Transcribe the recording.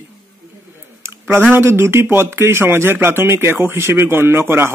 প্রধানত দুটি পদকেই সমাজের প্রাথমিক একক হিসেবে গণ্য করা।